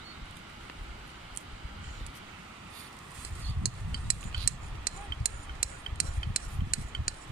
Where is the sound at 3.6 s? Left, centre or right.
Left.